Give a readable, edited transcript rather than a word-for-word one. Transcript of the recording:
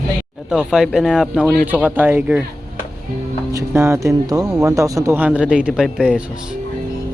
Ito, 5.5 na Onitsuka Tiger. Check natin to. 1,285 pesos.